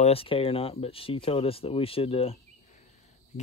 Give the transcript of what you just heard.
SK or not, but she told us that we should.